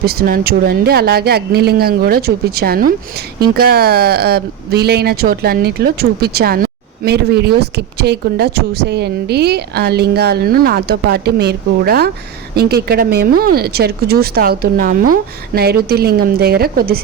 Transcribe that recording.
చూపిస్తున్నాను చూడండి. అలాగే అగ్నిలింగం కూడా చూపించాను. ఇంకా వీలైన చోట్లన్నిటిలో చూపించాను. మీరు వీడియో స్కిప్ చేయకుండా చూసేయండి ఆ లింగాలను నాతో పాటు మీరు కూడా. ఇంకా ఇక్కడ మేము చెరుకు జ్యూస్ తాగుతున్నాము నైరుతి లింగం దగ్గర. కొద్దిసేపు.